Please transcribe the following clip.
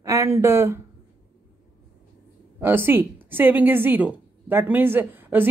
And see, saving is 0. That means